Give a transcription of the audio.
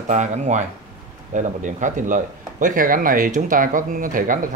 SATA gắn ngoài. Đây là một điểm khá tiện lợi. Với khe gắn này thì chúng ta có thể gắn được.